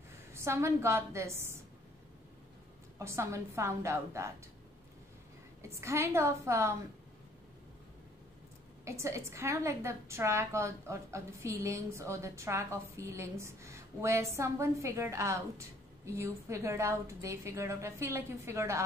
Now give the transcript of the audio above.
Someone got this, or someone found out that. It's kind of like the track or the feelings, or the track of feelings where someone figured out, you figured out, they figured out. I feel like you figured out.